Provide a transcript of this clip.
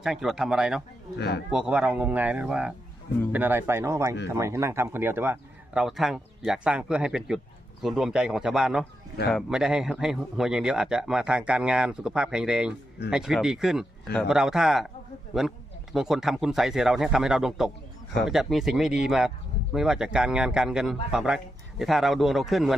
ช่างจรวดทำอะไรเนาะ กลัวเขาว่าเรางมงายหรือว่าเป็นอะไรไปเนาะว่าทำไมให้นั่งทำคนเดียวแต่ว่าเราสร้างอยากสร้างเพื่อให้เป็นจุดศูนย์รวมใจของชาวบ้านเนาะ ครับ ไม่ได้ให้หวยอย่างเดียวอาจจะมาทางการงานสุขภาพแข็งแรงให้ชีวิตดีขึ้น ครับ เราถ้าเหมือนบางคนทำคุณไสยเสียเราเนี่ยทำให้เราดวงตก ครับ ก็จะมีสิ่งไม่ดีมาไม่ว่าจากการงานการเงินความรักแต่ถ้าเราดวงเราขึ้นเหมือน